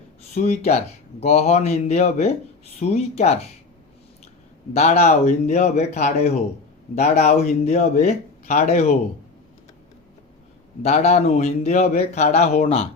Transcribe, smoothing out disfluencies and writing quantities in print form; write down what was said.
সুইকার। গ্রহণ হিন্দি হবে সুইকার। দাঁড়াও হিন্দি হবে খাড়ে হো। দাঁড়াও হিন্দি হবে খাড়ে হো। দাঁড়ানো হিন্দি হবে খাড়া হোনা।